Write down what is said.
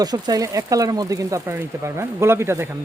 দর্শক চাইলে এক কালারের মধ্যে কিন্তু আপনারা নিতে পারবেন। গোলাপিটা দেখান।